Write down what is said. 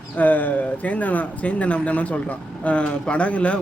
சேந்தன் அமுதனும் சொல்கிறான், படகுல.